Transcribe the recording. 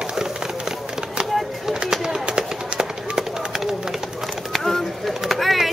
I got cookie dough. Alright.